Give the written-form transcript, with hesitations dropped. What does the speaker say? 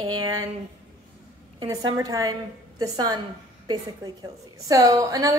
And in the summertime, the sun basically kills you. So another